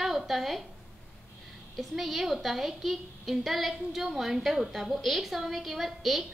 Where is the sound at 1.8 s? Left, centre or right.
Centre.